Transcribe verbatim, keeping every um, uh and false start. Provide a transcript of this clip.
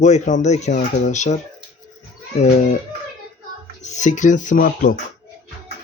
Bu ekrandayken arkadaşlar e, Screen Smart Lock.